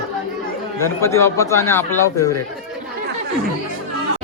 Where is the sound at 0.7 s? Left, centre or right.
Centre.